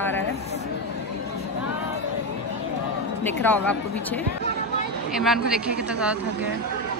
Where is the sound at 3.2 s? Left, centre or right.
Centre.